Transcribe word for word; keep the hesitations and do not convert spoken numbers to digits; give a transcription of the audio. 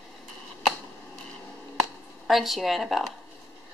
Aren't you, Annabelle?